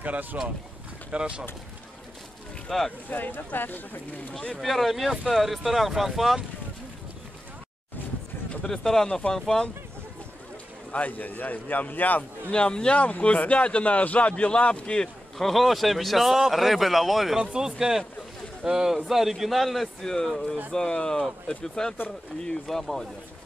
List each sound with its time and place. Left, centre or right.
0.0 s speech: right
1.1 s speech: right
2.7 s speech: centre
3.1 s speech: left
4.6 s speech: centre
8.6 s speech: centre
10.9 s a man's voice: left
12.4 s a man's voice: centre
15.3 s speech: centre